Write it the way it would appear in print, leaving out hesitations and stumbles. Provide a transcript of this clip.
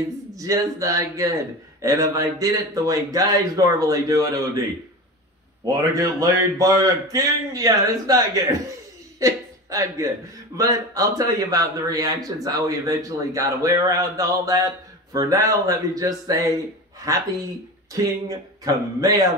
It's just not good. And if I did it the way guys normally do it, it would be, want to get laid by a king? Yeah, it's not good. It's not good. But I'll tell you about the reactions, how we eventually got away around all that. For now, let me just say, happy King Kamehameha.